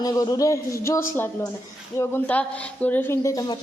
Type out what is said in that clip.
গরুরে জোশ লাগলো না। যে ওগুনতা গরুরে ফিন্দাইতাম।